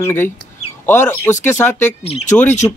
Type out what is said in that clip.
गई और उसके साथ एक चोरी छुपी।